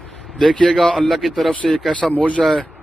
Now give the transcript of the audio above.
देखिएगा, अल्लाह की तरफ से एक ऐसा मोजज़ा है।